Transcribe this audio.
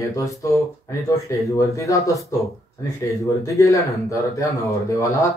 येत असतो आणि तो स्टेजवरती जात असतो आणि स्टेजवरती गेल्यानंतर त्या नवरदेवाला.